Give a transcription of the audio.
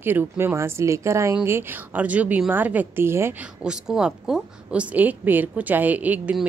के रूप में वहाँ से लेकर आएंगे और जो बीमार व्यक्ति है उसको आपको उस एक बेर को चाहे एक दिन में।